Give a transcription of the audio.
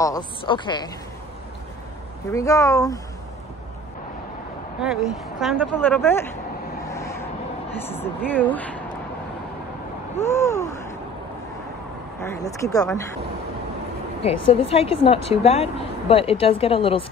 Okay, here we go. All right, we climbed up a little bit. This is the view. Woo. All right, let's keep going. Okay, so this hike is not too bad, but it does get a little